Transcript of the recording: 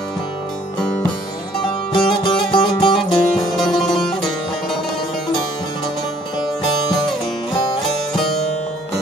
(no speech)